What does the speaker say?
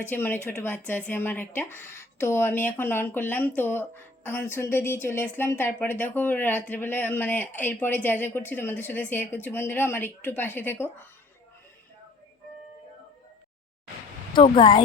আছে, মানে ছোটো বাচ্চা আছে আমার একটা। তো আমি এখন অন করলাম, তো এখন সন্ধ্যে দিয়ে চলে আসলাম। তারপরে দেখো রাত্রেবেলা মানে এরপরে যা যা করছি তোমাদের সাথে শেয়ার করছি বন্ধুরা, আমার একটু পাশে থেকো। তো।